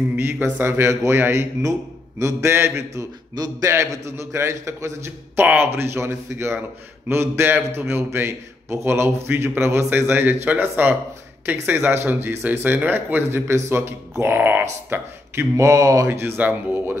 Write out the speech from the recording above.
Mico, essa vergonha aí no débito, no débito, no crédito é coisa de pobre, Johnny Cigano. No débito, meu bem. Vou colar o vídeo pra vocês aí, gente. Olha só. O que que vocês acham disso? Isso aí não é coisa de pessoa que gosta, que morre de desamor.